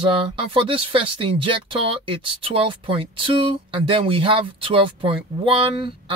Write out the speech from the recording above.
And for this first injector, it's 12.2, and then we have 12.1,